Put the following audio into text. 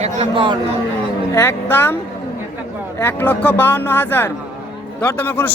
একদম 1,52,000। দরদামের কোনো।